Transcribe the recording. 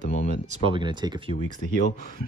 The moment. It's probably going to take a few weeks to heal.